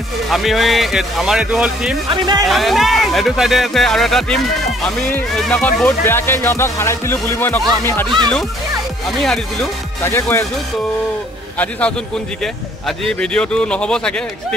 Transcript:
আমাৰ এইটো হ'ল টিম, এইটো চাইডে আছে আৰু এটা টিম। আমি সেইদিনাখন বহুত বেয়াকৈ সিহঁতক হাৰাইছিলোঁ বুলি মই নকওঁ, আমি হাৰিছিলোঁ, তাকে কৈ আছোঁ। ত' আজি চাওঁচোন কোন জিকে। আজি ভিডিঅ'টো নহ'ব চাগে।